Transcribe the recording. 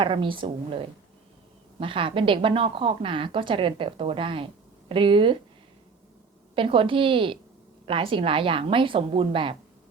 ารมีสูงเลย นะคะ เป็นเด็กบ้านนอกคอกนาก็เจริญเติบโตได้ หรือ เป็นคนที่หลายสิ่งหลายอย่างไม่สมบูรณ์แบบ